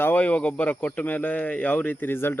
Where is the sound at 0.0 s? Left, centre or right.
Left.